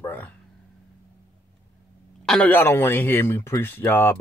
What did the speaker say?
Bruh. I know y'all don't want to hear me preach to y'all.